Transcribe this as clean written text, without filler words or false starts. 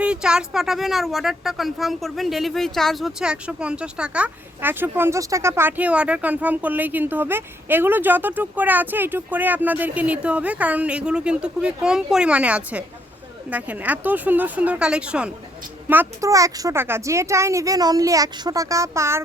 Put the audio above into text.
Charge পাঠাবেন আর অর্ডারটা confirm করবেন। ডেলিভারি চার্জ হচ্ছে 150 টাকা। 150 টাকা পাঠিয়ে অর্ডার কনফার্ম করলেই কিন্তু হবে। এগুলো যতটুক করে আছে এইটুক করে আপনাদেরকে নিতে হবে, কারণ এগুলো কিন্তু খুবই কম পরিমাণে আছে। দেখেন এত সুন্দর সুন্দর কালেকশন, মাত্র 100 টাকা। যেটাই নেবেন অনলি 100 টাকা পার।